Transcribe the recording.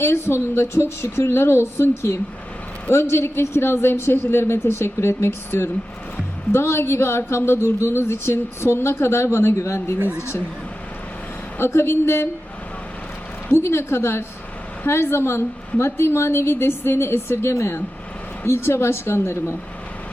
En sonunda çok şükürler olsun ki öncelikle Kirazlı hemşehrilerime teşekkür etmek istiyorum. Dağ gibi arkamda durduğunuz için, sonuna kadar bana güvendiğiniz için. Akabinde bugüne kadar her zaman maddi manevi desteğini esirgemeyen ilçe başkanlarıma,